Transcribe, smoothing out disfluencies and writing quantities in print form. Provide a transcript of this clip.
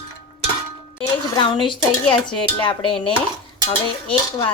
એ જ બ્રાઉનિશ થઈ ગયા છે, એટલે આપણે એને હવે એક વાર.